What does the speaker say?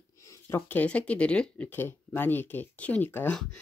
이렇게 새끼들을 이렇게 많이 이렇게 키우니까요.